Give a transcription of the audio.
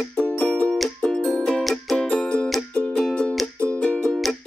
(no speech)